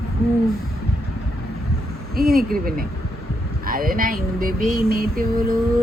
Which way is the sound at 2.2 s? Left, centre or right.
Right.